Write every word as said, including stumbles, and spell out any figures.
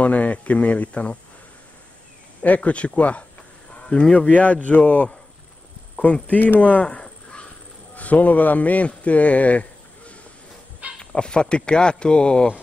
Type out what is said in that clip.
Che meritano. Eccoci qua, il mio viaggio continua, sono veramente affaticato.